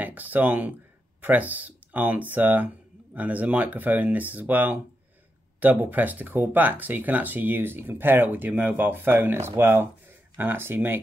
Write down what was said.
Next song, press answer, and there's a microphone in this as well. Double press to call back. So you can actually use, you can pair it with your mobile phone as well and actually make